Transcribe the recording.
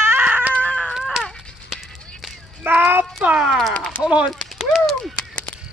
Mama! Hold on. Woo!